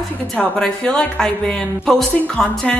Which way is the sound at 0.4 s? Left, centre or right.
Centre.